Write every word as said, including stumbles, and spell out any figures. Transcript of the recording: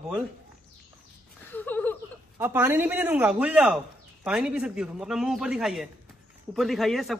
बोल। अब पानी नहीं पीने दूंगा, भूल जाओ, पानी नहीं पी सकती हो तुम। अपना मुंह ऊपर दिखाइए, ऊपर दिखाइए सब।